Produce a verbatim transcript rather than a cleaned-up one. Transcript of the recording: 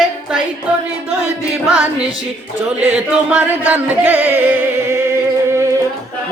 তাই তো হৃদয় দিবানিশি চলে তোমার গান গে।